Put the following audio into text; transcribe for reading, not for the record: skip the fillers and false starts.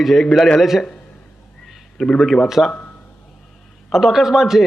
છે, એક બિલાડી હલે છે. એટલે બિરબલ કે બાદશાહ, આ તો અકસ્માત છે.